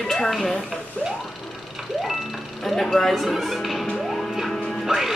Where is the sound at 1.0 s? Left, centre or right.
Left.